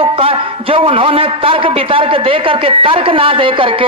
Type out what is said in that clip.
जो उन्होंने तर्क वितर्क दे करके, तर्क ना दे करके।